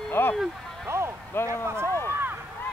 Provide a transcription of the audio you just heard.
No. No. No, no, no, no.